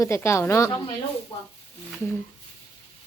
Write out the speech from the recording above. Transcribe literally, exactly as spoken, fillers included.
แต่เก่าเนาะ ต้องไม่ลูกบ่ อืม